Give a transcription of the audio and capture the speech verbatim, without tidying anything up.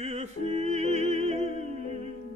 Fin.